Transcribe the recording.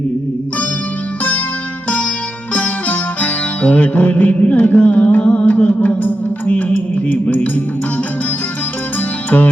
കടലിനഗാധമാ നീലിമയിൽ.